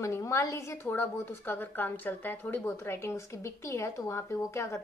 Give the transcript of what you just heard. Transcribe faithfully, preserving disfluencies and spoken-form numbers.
Money. मान लीजिए थोड़ा बहुत उसका अगर काम चलता है, थोड़ी बहुत राइटिंग उसकी बिकती है, तो वहां पे वो क्या करता